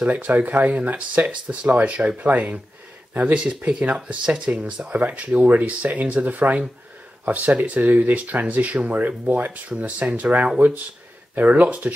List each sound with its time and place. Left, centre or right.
0.0 s speech: right
11.3 s speech: right